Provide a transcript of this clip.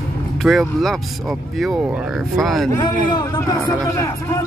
12 laps of pure fun. Here we go, the best of the best.